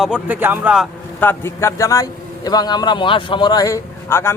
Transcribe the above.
খবর থেকে আমরা তার ধিক্কার জানাই এবং আমরা মহাসমারোহে আগামী।